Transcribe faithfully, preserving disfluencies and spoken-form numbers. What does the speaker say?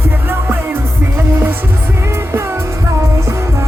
เขียนแล้วไม่ต้องเสีย ฉันเสียเกินไปใช่ไหม